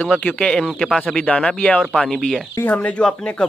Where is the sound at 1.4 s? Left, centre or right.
Left.